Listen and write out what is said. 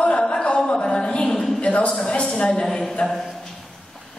Laura on väga omapärane hing ja ta oskab hästi nalja heita.